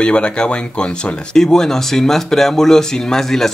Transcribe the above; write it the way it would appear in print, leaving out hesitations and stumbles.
Llevar a cabo en consolas. Y bueno, sin más preámbulos, sin más dilación,